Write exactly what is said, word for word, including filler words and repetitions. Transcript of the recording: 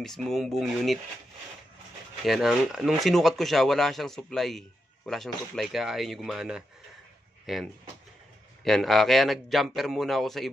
Mismo buong unit. Yan, ang, nung sinukat ko siya, wala siyang supply. Wala siyang supply, kaya ayaw niya gumana. Ayan. Yan, uh, kaya nag-jumper muna ako sa iba.